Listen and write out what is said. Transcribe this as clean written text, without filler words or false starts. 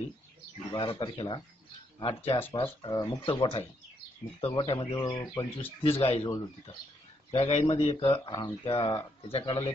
12 तारखेला 8च्या आसपास मुक्त गोठा आहे. मुक्त गोठ्यामध्ये जवळ 25-30 गायी जवळजवळ तिथं. त्या गायीमध्ये एक त्याच्या कडाला.